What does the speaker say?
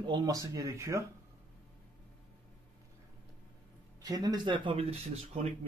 Olması gerekiyor. Kendiniz de yapabilirsiniz konik.